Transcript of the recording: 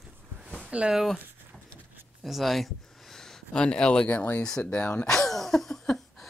Hello. As I unelegantly sit down.